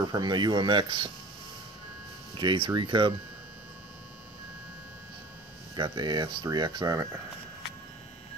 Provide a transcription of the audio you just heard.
From the UMX J3 Cub. Got the AS3X on it.